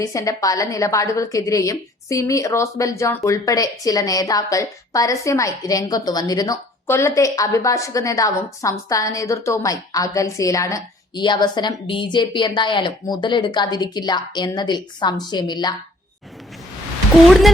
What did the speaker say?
സതീശന്റെ പല നിലപാടുകൾക്കെതിരെയും സിമി റോസ്ബെൽ ജോൺ ഉൾപ്പെടെ ചില നേതാക്കൾ പരസ്യമായി രംഗത്തു വന്നിരുന്നു. കൊല്ലത്തെ അഭിഭാഷക നേതാവും സംസ്ഥാന നേതൃത്വവുമായി അകൽച്ചയിലാണ്. ഈ അവസരം ബിജെപി എന്തായാലും മുതലെടുക്കാതിരിക്കില്ല എന്നതിൽ സംശയമില്ല. കൂടുതൽ.